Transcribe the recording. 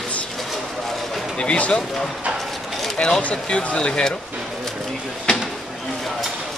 Diviso, and also tubes de Ligero.